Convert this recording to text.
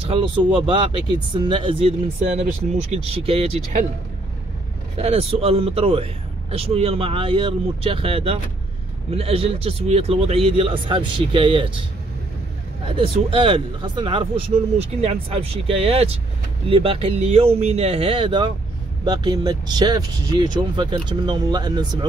تخلص هو باقي كيتسنى أزيد من سنة باش المشكل الشكايات يتحل. فأنا السؤال المطروح، اشنو هي المعايير المتخذة من أجل تسويه الوضعية ديال أصحاب الشكايات؟ هذا سؤال خاصنا نعرفوا شنو المشكل اللي عند أصحاب الشكايات اللي باقي ليومنا هذا باقي ما تشافش جيتهم. فكنتمنوا من الله ان نسمعوا.